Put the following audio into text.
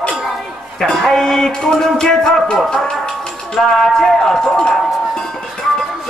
Chẳng hay cô nương chê thơ của ta là chê ở chỗ nào?